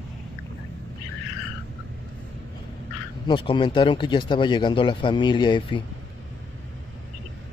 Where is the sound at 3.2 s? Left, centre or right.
Left.